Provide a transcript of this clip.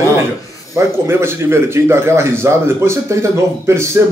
Vai comer, vai se divertir, dar aquela risada, depois você tenta de novo. Perceba.